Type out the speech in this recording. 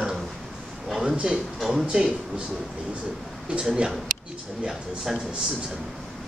我们这一幅是等于是一层、两层、三层、四层。